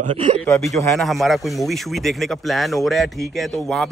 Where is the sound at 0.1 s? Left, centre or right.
Centre.